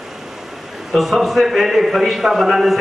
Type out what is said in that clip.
तो सबसे पहले फरिश्ता बनाने से।